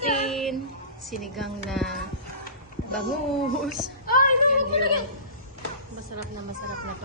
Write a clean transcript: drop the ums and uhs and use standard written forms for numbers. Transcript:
Sinigang na bangus. And yung masarap na masarap na.